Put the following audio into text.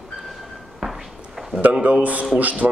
Dangaus užtvanka.